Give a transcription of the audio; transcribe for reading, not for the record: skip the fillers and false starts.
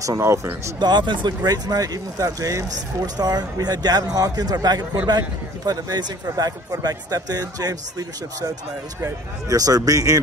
On the offense. The offense looked great tonight, even without James, 4-star. We had Gavin Hawkins, our backup quarterback. He played amazing for a backup quarterback. Stepped in. James' leadership showed tonight. It was great. Yes, sir. Big.